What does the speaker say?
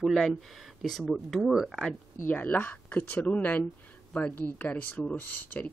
Disebut 2 ialah kecerunan bagi garis lurus. Jadi